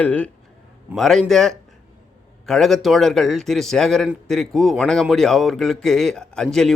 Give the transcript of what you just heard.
மறைந்த கழகத் தோழர்கள் திரு சேகரன், திரு கு. வணங்கமுடி அவர்களுக்கு அஞ்சலி.